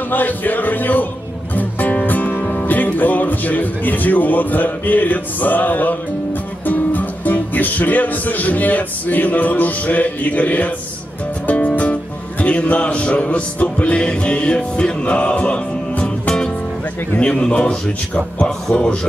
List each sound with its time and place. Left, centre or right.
0.1 s speech: left
1.5 s music: left
2.0 s speech: left
6.6 s music: left
17.2 s a man's voice: centre